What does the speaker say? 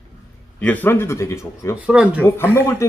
이게 술안주도 되게 좋고요. 술안주. 뭐 밥 먹을 때.